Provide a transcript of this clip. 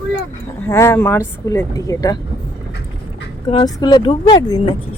হ্যাঁ, মার স্কুলের দিকে এটা। তোমার স্কুলে ঢুকবে একদিন নাকি?